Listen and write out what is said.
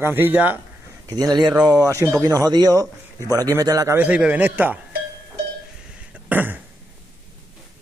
Cancilla, que tiene el hierro así un poquito jodido, y por aquí meten la cabeza y beben esta.